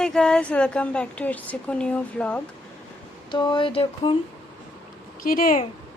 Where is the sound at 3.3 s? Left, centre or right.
Centre.